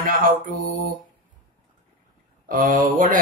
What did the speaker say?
How to what